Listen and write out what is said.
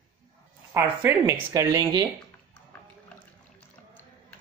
और फिर मिक्स कर लेंगे।